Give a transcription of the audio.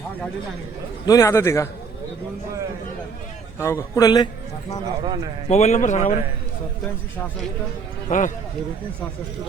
दोन्ही आदत आहे का? हो का? कुठले? मोबाईल नंबर सांगा बरं. 8766 0366.